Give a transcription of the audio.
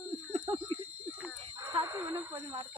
साथी मने पोज मारता।